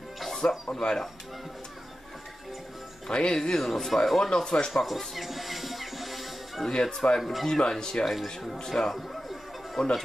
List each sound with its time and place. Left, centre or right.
0.4 s speech: left
0.7 s speech: centre
3.1 s speech: left; by 4.3 s centre
4.3 s speech: centre
4.8 s music: centre
6.7 s speech: centre
8.1 s speech: centre
8.5 s speech: centre